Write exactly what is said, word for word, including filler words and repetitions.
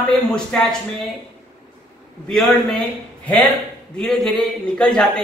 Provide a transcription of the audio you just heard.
पे मुस्टैच में, बियर्ड में हेयर धीरे धीरे निकल जाते।